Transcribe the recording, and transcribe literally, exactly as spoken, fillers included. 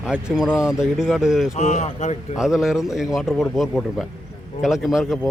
ஆட்சிமரம் அந்த இடுகாடு கரெக்ட். அதில் இருந்து எங்கள் வாட்டர் போர்டு போர் போட்டிருப்பேன். கிழக்கு மேற்க.